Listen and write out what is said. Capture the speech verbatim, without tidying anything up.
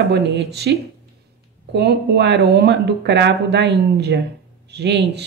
Sabonete com o aroma do cravo da Índia. Gente,